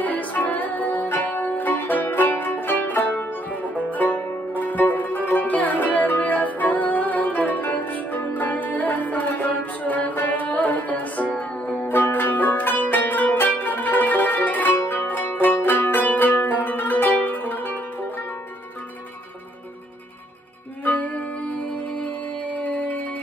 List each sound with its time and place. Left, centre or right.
0.0 s music: left
11.3 s zither: left
15.4 s music: left
20.8 s music: left